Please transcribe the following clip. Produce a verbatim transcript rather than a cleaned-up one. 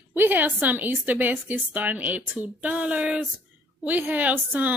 We have some Easter baskets starting at two dollars. We have some.